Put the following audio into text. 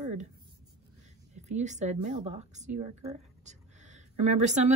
Word? If you said mailbox, you are correct. Remember, some of